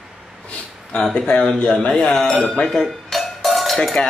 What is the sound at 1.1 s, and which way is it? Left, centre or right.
Mantra, left.